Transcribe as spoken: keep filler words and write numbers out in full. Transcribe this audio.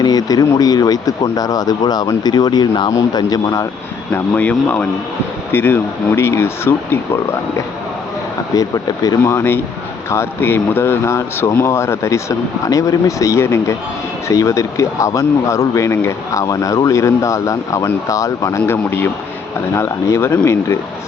திருமுடியில் வைத்து கொண்டாரோ அதுபோல் அவன் திருவடியில் நாமும் தஞ்சமானால் நம்மையும் அவன் திருமுடியில் சூட்டி கொள்வாங்க. அப்பேற்பட்ட பெருமானை கார்த்திகை முதல் நாள் சோமவார தரிசனம் அனைவருமே செய்யணுங்க. செய்வதற்கு அவன் அருள் வேணுங்க. அவன் அருள் இருந்தால்தான் அவன் தாள் வணங்க முடியும். அதனால் அனைவரும் இன்று.